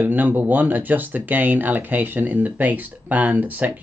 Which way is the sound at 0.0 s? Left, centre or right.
Right.